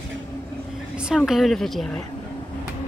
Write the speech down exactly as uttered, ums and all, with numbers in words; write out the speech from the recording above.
So I'm going to video it.